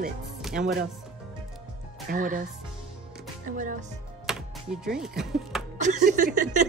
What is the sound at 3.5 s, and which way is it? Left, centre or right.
Speech, centre.